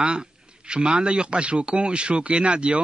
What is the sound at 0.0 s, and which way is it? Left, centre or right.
A man's voice, right.